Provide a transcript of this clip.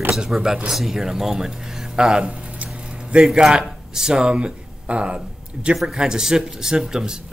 As we're about to see here in a moment. They've got some different kinds of symptoms.